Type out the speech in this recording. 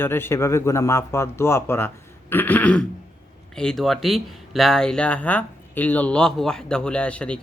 সেভাবে গুনাহ মাফ হওয়ার দোয়া পড়া। এই দোয়াটি লা ইলাহা ইল্লাল্লাহু ওয়াহদাহু লা শারীকা।